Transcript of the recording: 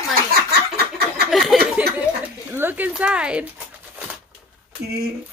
Look inside.